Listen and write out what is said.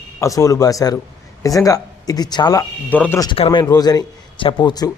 అసూలు బాశారు. నిజంగా ఇది చాలా దురదృష్టకరమైన రోజని చెప్పవచ్చు.